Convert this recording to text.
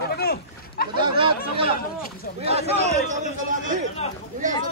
Sa dagat, sa.